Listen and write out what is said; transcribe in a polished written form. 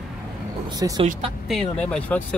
Não sei se hoje tá tendo, né? Mas final de